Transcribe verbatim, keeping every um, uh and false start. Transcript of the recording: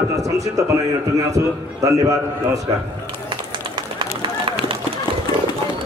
संक्षिप्त बनाइ यहाँ टुङ्ग्याउँछु। धन्यवाद, नमस्कार।